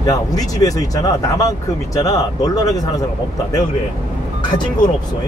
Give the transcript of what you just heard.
야, 우리 집에서 있잖아, 나만큼 있잖아 널널하게 사는 사람 없다. 내가 그래. 가진 건 없어.